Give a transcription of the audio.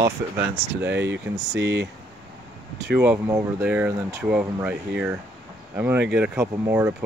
Muffet vents today. You can see two of them over there and then two of them right here. I'm gonna get a couple more to put.